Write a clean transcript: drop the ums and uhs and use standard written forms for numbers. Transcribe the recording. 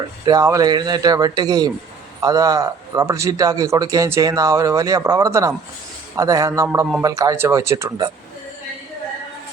രാവിലെ എഴുന്നേറ്റ് വെട്ടുകയും അത് റബ്ബർ ഷീറ്റാക്കി കൊടുക്കുകയും ചെയ്യുന്ന ആ ഒരു വലിയ പ്രവർത്തനം അദ്ദേഹം നമ്മുടെ മുമ്പിൽ കാഴ്ച വച്ചിട്ടുണ്ട്.